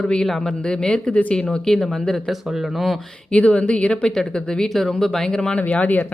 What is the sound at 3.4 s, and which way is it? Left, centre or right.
Speech, left.